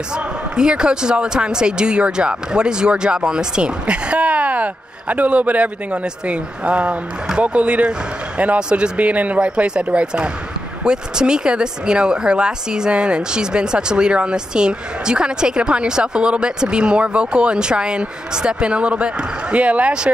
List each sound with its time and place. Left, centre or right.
0.1 s speech: centre